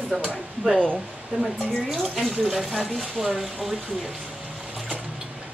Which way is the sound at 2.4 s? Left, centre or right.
Centre.